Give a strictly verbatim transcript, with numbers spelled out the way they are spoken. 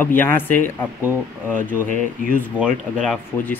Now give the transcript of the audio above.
अब यहाँ से आपको जो है यूज़ वॉल्ट, अगर आप फोर जी।